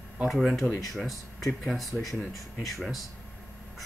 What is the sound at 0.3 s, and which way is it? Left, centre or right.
Speech, centre.